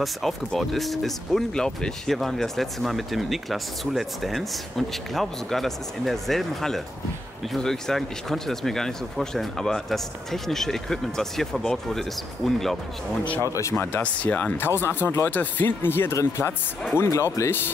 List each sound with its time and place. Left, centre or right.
0.0 s speech: centre
13.4 s speech: left
14.0 s speech: left